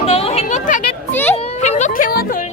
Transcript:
너무 행복하겠지? 행복해와.